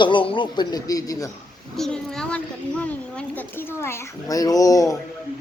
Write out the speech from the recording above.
ตกลงลูกเป็นเด็กดีจริงอ่ะ จริงแล้ววันเกิดพ่อมีวันเกิดที่เท่าไหร่อ่ะ ไม่รู้